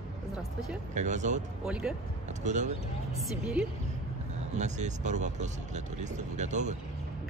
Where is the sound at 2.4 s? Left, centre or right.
Right.